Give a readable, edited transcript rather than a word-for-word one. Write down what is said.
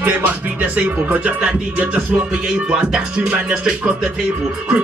They must be disabled, cause just like D, you just won't be able. I dash you man straight across the table. Crew.